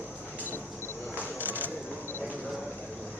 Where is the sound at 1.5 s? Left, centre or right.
Left.